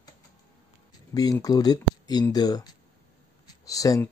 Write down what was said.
be included in the sent.